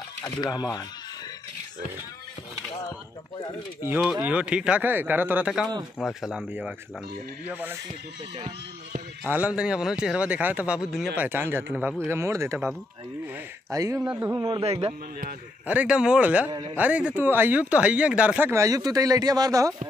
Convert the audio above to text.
अब्दुल रहमान। यो ठीक ठाक है, करा तो रहता काम। वाह सलाम भैया, वाह सलाम भैया। आलम तनी अपनो चेहरवा दिखाए तो बाबू दुनिया पहचान जाती ना बाबू। एकदम मोड़ देता बाबू। आयुब ना तू मोड़ दे एकदम। अरे एकदम मोड़ ले। अरे एकदम तू आयुब तो है ही दर्शक में। आयुब तू तो लइटिया बार दो।